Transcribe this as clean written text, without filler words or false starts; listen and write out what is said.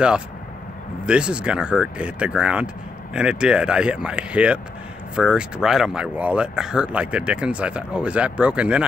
This is gonna hurt to hit the ground. And it did. I hit my hip first, right on my wallet. It hurt like the dickens. I thought, oh, is that broken? Then